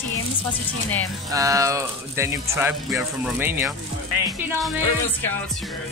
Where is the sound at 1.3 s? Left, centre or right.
Centre.